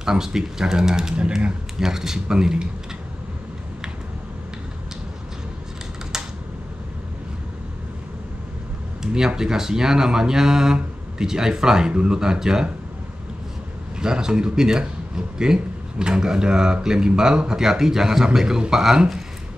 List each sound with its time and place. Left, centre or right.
0.0 s a man's voice: centre
1.1 s speech: right
1.8 s a man's voice: centre
9.0 s a man's voice: centre
13.9 s a man's voice: centre